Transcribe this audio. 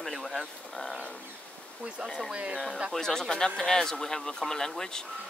We have. Who is also a conductor. Who is also conductor, as we have a common language.